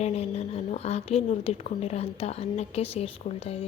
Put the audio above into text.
ಒಗ್ಗರಣೆಯನ್ನು ನಾನು ಆಗಲೇ ನುರಿದಿಟ್ಕೊಂಡಿರೋ ಅಂಥ ಅನ್ನಕ್ಕೆ ಸೇರಿಸ್ಕೊಳ್ತಾ ಇದ್ದೀನಿ.